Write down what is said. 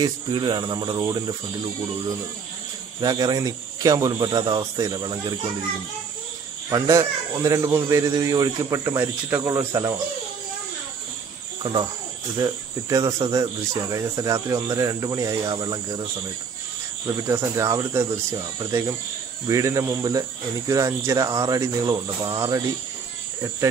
സ്പീഡിലാണ് നമ്മുടെ റോഡിന്റെ ഫ്രണ്ടിൽ കൂടെ ഒഴുകുന്നത്. ഒരാൾക്ക് ഇറങ്ങി നിൽക്കാൻ പോലും പറ്റാത്ത അവസ്ഥയിലാണ് വെള്ളം കയറിക്കൊണ്ടിരിക്കുന്നത്. പണ്ട് 1, 2, 3 പേര് ഇത് ഈ ഒഴുക്കിപ്പെട്ട് മരിച്ചിട്ടൊക്കെ ഉള്ളൊരു സ്ഥലമാണ്. കണ്ടോ, ഇത് പിറ്റേ ദിവസത്തെ ദൃശ്യമാണ്. കഴിഞ്ഞ ദിവസം രാത്രി 1:30 2 മണിയായി ആ വെള്ളം കയറുന്ന സമയത്ത്. അത് പിറ്റേ ദിവസം രാവിലത്തെ ദൃശ്യമാണ്. അപ്പോഴത്തേക്കും വീടിന്റെ മുമ്പിൽ എനിക്കൊരു 5.5 6 അടി നീളമുണ്ട്. അപ്പോൾ 6 അടി 8